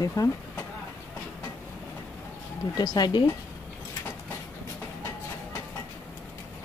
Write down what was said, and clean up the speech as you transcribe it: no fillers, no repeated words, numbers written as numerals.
দেখুন দুটো সাইডে।